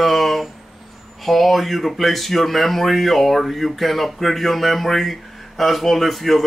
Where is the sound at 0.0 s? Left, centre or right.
Centre.